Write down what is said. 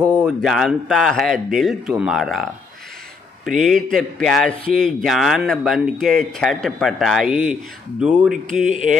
हो जानता है दिल तुम्हारा। प्रीत प्यासी जान बन के छटपटाई, दूर की।